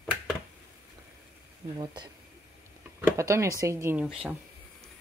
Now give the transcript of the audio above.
Вот. Потом я соединю все.